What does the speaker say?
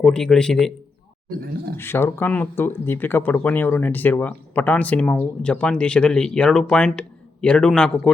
ಕೋಟಿ ಗಳಿಸಿದೆ. ಶಾರುಖ್ ಖಾನ್ ಮತ್ತು ದೀಪಿಕಾ ಪಡುಕೋಣೆಯವರು ನಟಿಸಿರುವ ಪಠಾಣ್ ಸಿನಿಮಾವು ಜಪಾನ್ ದೇಶದಲ್ಲಿ 2.24 ಕೋಟಿ.